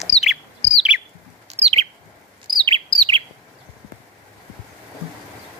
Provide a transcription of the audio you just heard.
(no speech)